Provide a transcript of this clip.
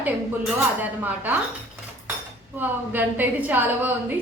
టెంపుల్లో అదనమాట. గంట అయితే చాలా బాగుంది.